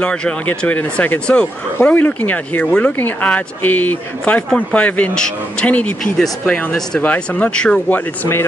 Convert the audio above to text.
Larger, I'll get to it in a second. So what are we looking at here? We're looking at a 5.5 inch 1080p display on this device. I'm not sure what it's made